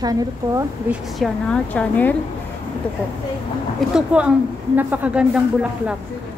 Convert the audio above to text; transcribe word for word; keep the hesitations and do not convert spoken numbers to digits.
Channel ko, Lixiana Channel. Ito po. Ito po ang napakagandang bulaklak.